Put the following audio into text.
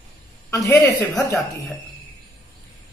अंधेरे से भर जाती है।